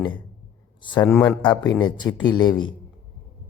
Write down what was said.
સન્માન આપીને જીતી લેવી.